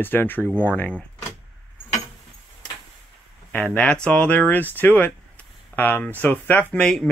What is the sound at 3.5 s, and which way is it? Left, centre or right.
Speech, centre.